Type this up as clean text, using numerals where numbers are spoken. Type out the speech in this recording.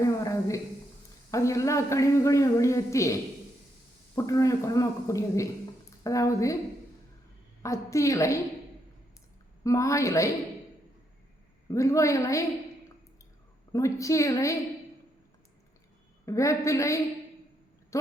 வராது. அது எல்லா கழிவுகளையும் வெளியேற்றி புற்றுநோயை குணமாக்கக்கூடியது. அதாவது அத்தி இலை, மா இலை, வில்வ இலை, நொச்சி இலை, வேப்பிலை.